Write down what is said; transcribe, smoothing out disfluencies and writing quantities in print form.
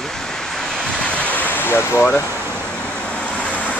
E agora.